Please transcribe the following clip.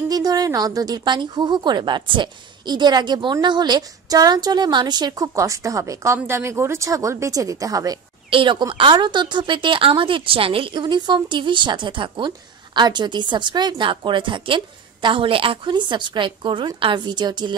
দিন ধরে নদ নদীর পানি হু হু করে বাড়ছে। ঈদের আগে বন্যা হলে চরাঞ্চলে মানুষের খুব কষ্ট হবে, কম দামে গরু ছাগল বেচে দিতে হবে। এইরকম আরও তথ্য পেতে আমাদের চ্যানেল ইউনিফর্ম টিভির সাথে থাকুন। আর যদি সাবস্ক্রাইব না করে থাকেন তাহলে এখনই সাবস্ক্রাইব করুন আর ভিডিওটি।